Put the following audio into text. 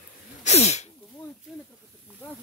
Como tiene, creo que te.